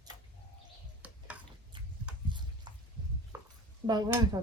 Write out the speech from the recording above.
เบิ่งอ่ะ